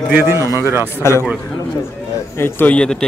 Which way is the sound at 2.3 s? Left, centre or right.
Left.